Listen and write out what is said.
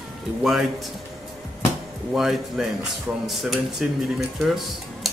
A wide lens from 17 millimeters.